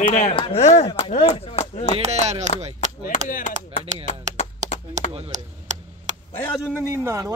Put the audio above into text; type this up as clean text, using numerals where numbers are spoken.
Late है यार राजू भाई, बैटिंग है यार, बहुत बढ़िया भाई। आज उनने नींद ना आना।